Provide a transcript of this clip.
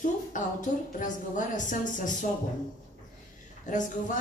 Tu autor razgovara sam sa sobom. Razgovara.